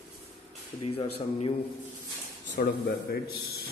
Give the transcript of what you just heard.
So these are some new sort of beds.